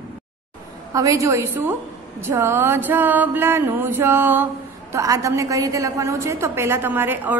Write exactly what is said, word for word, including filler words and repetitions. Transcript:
હવે જોઈશું જ ઝબલાનું જ. તો આ તમને કઈ રીતે લખવાનું છે? તો પહેલાં તમારે.